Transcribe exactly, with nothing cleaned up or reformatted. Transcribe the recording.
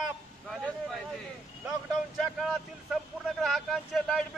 झालेच पाहिजे. लॉकडाऊनच्या काळातील संपूर्ण ग्राहकांचे लाईट.